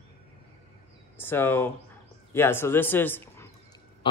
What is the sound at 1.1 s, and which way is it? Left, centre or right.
Speech, centre.